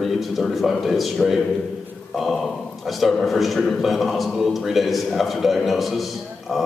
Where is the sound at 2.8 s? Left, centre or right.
Centre.